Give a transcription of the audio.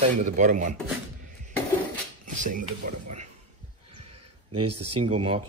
Same with the bottom one. Same with the bottom one. There's the single mark.